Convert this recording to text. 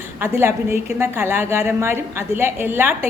അതിൽ അഭിനയിക്കുന്ന കലാകാരന്മാരും അതിലെ എല്ലാ.